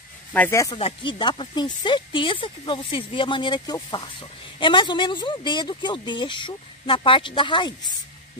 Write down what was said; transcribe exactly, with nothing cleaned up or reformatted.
Mas essa daqui dá pra ter certeza que pra vocês verem a maneira que eu faço. É mais ou menos um dedo que eu deixo na parte da raiz.